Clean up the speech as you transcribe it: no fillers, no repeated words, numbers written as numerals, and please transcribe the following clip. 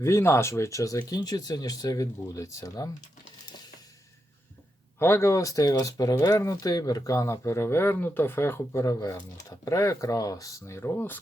Війна швидше закінчиться, ніж це відбудеться, да? Хагалас, Тейвас перевернутий, Беркана перевернута, Феху перевернута. Прекрасний розклад.